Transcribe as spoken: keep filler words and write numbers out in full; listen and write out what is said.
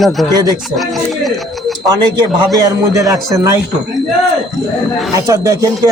কে দেখছে? অনেকে ভাবে এর মধ্যে রাখছে, নাই তো। আচ্ছা দেখেন তো।